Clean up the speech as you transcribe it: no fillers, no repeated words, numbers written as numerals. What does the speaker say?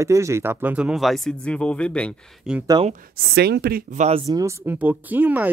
Ter jeito, a planta não vai se desenvolver bem. Então, sempre vasinhos um pouquinho maiores.